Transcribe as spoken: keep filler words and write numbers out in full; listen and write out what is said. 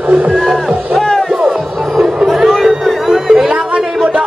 Kailangan na mo.